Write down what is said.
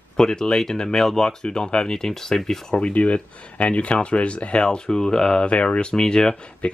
put it late in the mailbox, you don't have anything to say before we do it, and you can't raise hell through various media.